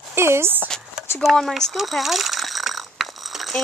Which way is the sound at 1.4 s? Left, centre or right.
Centre.